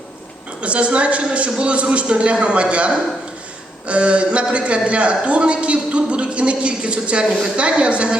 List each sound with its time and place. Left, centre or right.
0.6 s a woman's voice: right